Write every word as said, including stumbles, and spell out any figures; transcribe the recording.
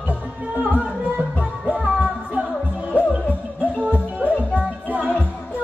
ดูเรื่องพันทางเจ้าดี ผู้สีกันใจ